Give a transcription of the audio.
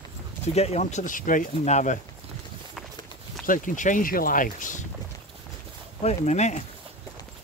To get you onto the straight and narrow, so you can change your lives. Wait a minute.